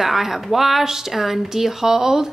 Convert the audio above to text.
That I have washed and dehulled.